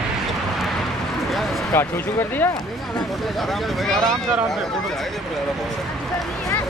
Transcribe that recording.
का चूचू कर दिया? आराम से, आराम से।